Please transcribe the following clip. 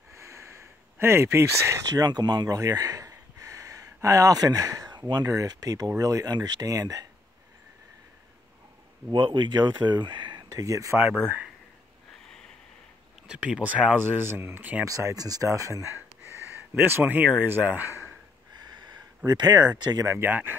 Hey peeps, it's your Uncle Mongrel here. I often wonder if people really understand what we go through to get fiber to people's houses and campsites and stuff. And this one here is a repair ticket I've got.